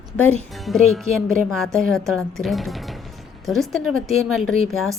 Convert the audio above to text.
ಬರ್ರಿ, ಬರೀ ಈಕಿ ಏನು ಬರೀ ಮಾತಾ ಹೇಳ್ತಾಳೆ ಅಂತೀರೇನು ರೀ? ತೋರಿಸ್ತೇನೆ ರೀ, ಮತ್ತೇನು ಮಾಡಲ್ರಿ. ಬ್ಯಾಸರ.